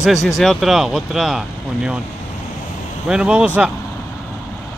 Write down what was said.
Sé si sea otra unión. Bueno, vamos a.